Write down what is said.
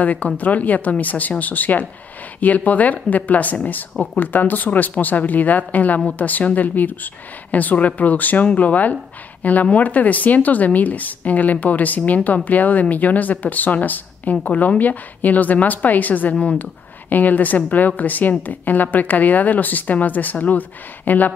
De control y atomización social, y el poder de plácemes, ocultando su responsabilidad en la mutación del virus, en su reproducción global, en la muerte de cientos de miles, en el empobrecimiento ampliado de millones de personas en Colombia y en los demás países del mundo, en el desempleo creciente, en la precariedad de los sistemas de salud, en la